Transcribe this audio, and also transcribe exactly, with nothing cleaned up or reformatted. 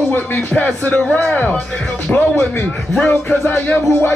With me, pass it around. Blow with me, real cause I am who I